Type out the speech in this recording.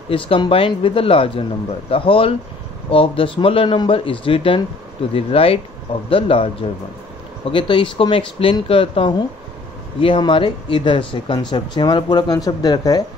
is combined with the larger number. The whole of the smaller number is written to the right of the larger one. Okay, तो इसको मैं explain करता हूँ। ये हमारे इधर से कंसेप्ट से हमारा पूरा कंसेप्ट दे रखा है।